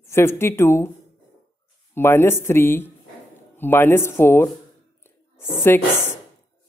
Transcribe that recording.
52 -3 -4 6.